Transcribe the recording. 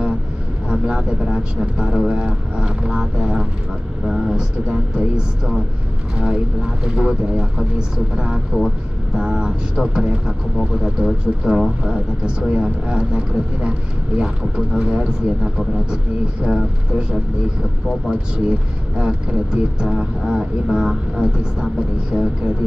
Mlade bračne parove, mlade studente isto i mlade ljude, ako nisu u braku, da što pre kako mogu da dođu do neke svoje nekretnine. Jako puno verzije nepovratnih državnih pomoći, kredita ima tih stambenih kredita.